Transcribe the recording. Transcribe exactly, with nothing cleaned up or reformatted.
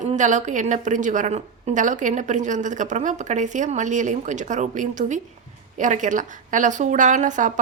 இந்த அளவுக்கு எண்ணெய் பிரிஞ்சு வரணும். இந்த அளவுக்கு எண்ணெய் பிரிஞ்சு வந்ததுக்கப்புறமா இப்போ கடைசியாக மல்லி இலையும் கொஞ்சம் கருவேப்பிலையும் தூவி இறக்கிடலாம். நல்லா சூடான சாப்பாடு.